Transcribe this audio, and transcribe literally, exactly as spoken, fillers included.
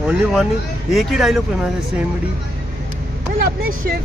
Only one, एक ही dialogue famous है, सेमडी। Well, आपने शिव।